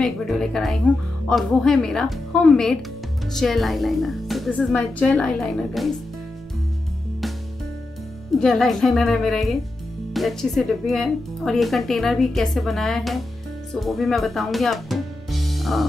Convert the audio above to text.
एक वीडियो लेकर आई हूँ और वो है मेरा home made gel eyeliner. So this is my gel eyeliner guys. Gel eyeliner है मेरा ये अच्छी सी डिब्बी है और ये कंटेनर भी कैसे बनाया है सो वो भी मैं बताऊंगी आपको।